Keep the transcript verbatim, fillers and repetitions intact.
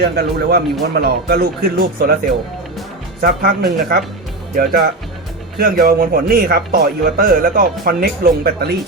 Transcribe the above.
รื่องก็รู้เลยว่ามีโวลต์มารอ ก็รูปขึ้นรูปโซลาร์เซลล์ สักพักหนึ่งนะครับ เดี๋ยวจะ เครื่องจะประมวลผลนี่ครับ ต่ออินเวอร์เตอร์แล้วก็ connect ลงแบตเตอรี่